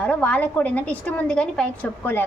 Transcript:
వాళ్ళకి కూడా ఏంటంటే ఇష్టం ఉంది కానీ పైకి చెప్పుకోలేక.